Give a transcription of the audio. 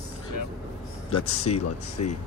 Yep. Let's see, let's see.